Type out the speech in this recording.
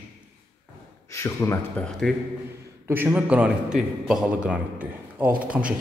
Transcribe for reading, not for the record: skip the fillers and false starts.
İşıqlı mətbəxdir. Döşəmə qranitdir, bahalı qranitdir. Altı tam şəkildə.